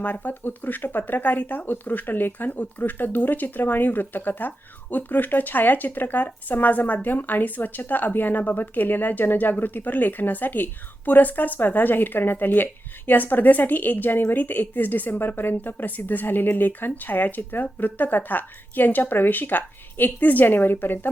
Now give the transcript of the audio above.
मार्फत उत्कृष्ट पत्रकारिता, उत्कृष्ट लेखन, उत्कृष्ट दूरचित्रवाणी वृत्तकथा, उत्कृष्ट छायाचित्रकार, समाजमाध्यम आणि स्वच्छता अभियानाबाबत केलेल्या जनजागृतीपर लेखनासाठी पुरस्कार स्पर्धा जाहीर करण्यात आली आहे. या स्पर्धेसाठी 1 जानेवारी ते 31 डिसेंबरपर्यंत प्रसिद्ध झालेले लेखन, छायाचित्र, वृत्तकथा यांच्या प्रवेशिका 31 जानेवारीपर्यंत.